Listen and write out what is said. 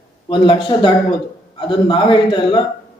1 ಲಕ್ಷ ದಾಟ್ಬೋದು. ಅದನ್ನು ನಾವು ಹೇಳ್ತಾ ಇಲ್ಲ.